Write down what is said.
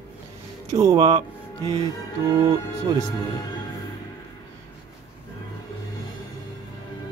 今日は、そうですね。